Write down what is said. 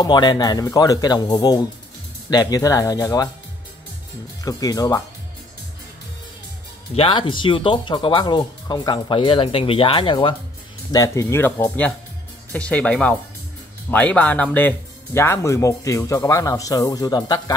Model này mới có được cái đồng hồ vu đẹp như thế này rồi nha các bác. Cực kỳ nổi bật. Giá thì siêu tốt cho các bác luôn, không cần phải lăn tăn về giá nha các bác. Đẹp thì như đập hộp nha. Sexy 7 màu 735D, giá 11 triệu cho các bác nào sở hữu sưu tầm tất cả.